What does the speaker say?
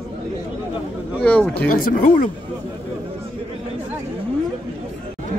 يا ودي. نسمحوا لهم.